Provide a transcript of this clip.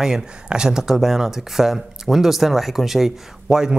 عشان تنقل بياناتك. ف Windows 10 راح يكون شيء وايد.